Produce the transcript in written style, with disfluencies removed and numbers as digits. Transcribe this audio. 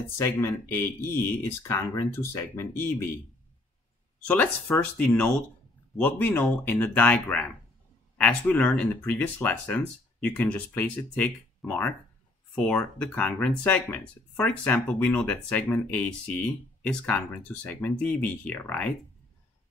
Segment AE is congruent to segment EB. So let's first denote what we know in the diagram. As we learned in the previous lessons, you can just place a tick mark for the congruent segments. For example, we know that segment AC is congruent to segment DB here, right?